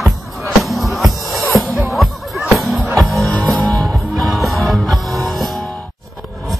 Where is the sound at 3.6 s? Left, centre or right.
Centre.